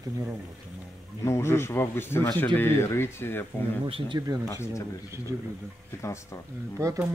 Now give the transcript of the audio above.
Это не работа. Ну, уже ж в августе начали рыть, я помню. Мы в сентябре начали работать. В сентябре, да. 15-го. Поэтому.